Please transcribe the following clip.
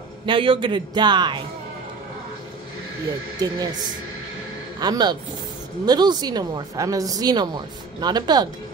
Now you're gonna die. You dingus. I'm a little xenomorph. I'm a xenomorph, not a bug.